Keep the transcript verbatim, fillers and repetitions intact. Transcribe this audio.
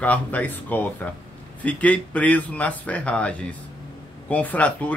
Carro da escolta. Fiquei preso nas ferragens, com fratura.